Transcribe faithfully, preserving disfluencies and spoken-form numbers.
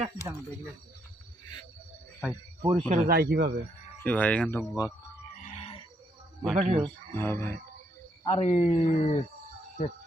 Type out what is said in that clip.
ভাই পরিষ্কার যায় কিভাবে? এ ভাই, এখান তো বাক। এপাশে? হ্যাঁ ভাই। আরে।